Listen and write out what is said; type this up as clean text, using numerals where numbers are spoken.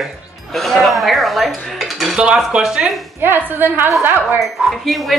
Yeah. Barely. This is the last question? Yeah, so then how does that work? If he wins.